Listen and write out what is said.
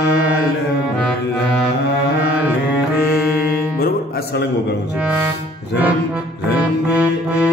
લાલ રે, બરોબર? આ સળંગ વગાડવાનું છે. રંગ રંગે.